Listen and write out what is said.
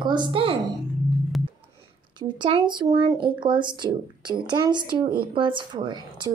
Equals 10. 2 times 1 equals 2. 2 times 2 equals 4. 2